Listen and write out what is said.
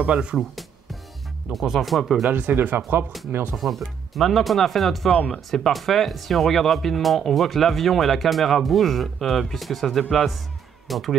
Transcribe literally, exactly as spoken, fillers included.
Pas le flou. Donc on s'en fout un peu. Là, j'essaye de le faire propre, mais on s'en fout un peu. Maintenant qu'on a fait notre forme, c'est parfait. Si on regarde rapidement, on voit que l'avion et la caméra bougent, euh, puisque ça se déplace dans tous les